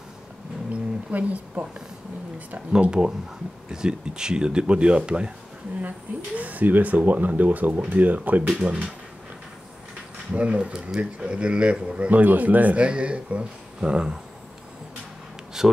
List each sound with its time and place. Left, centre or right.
0.7 s a sound: right
2.8 s speech: centre
10.3 s speech: right
12.1 s speech: right
15.6 s speech: centre